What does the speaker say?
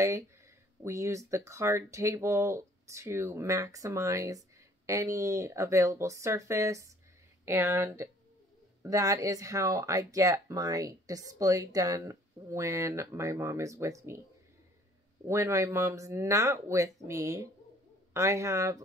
We use the card table to maximize any available surface, and that is how I get my display done when my mom is with me. When my mom's not with me, I have